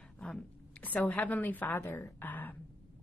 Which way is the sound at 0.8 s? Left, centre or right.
Left.